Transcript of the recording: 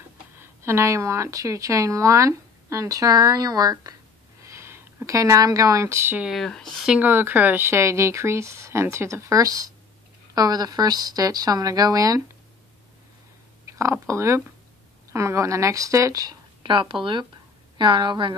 So now you want to chain one and turn your work. Okay, now I'm going to single crochet decrease into the first, over the first stitch. So I'm going to go in, draw up a loop. I'm going to go in the next stitch, draw up a loop, yarn over and